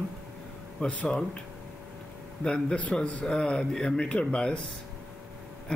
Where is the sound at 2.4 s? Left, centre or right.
Centre.